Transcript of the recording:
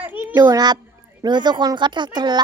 ดูนะครับดูทุกคนเขาทะเลาะ